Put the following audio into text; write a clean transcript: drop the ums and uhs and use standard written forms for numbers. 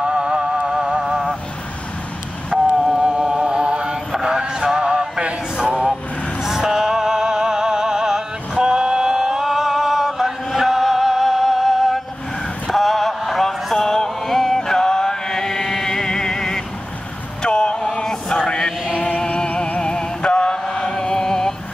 ปวงประชาเป็นสุขสันขอ บันดาล พระประสงค์ใด จงสฤษ ดัง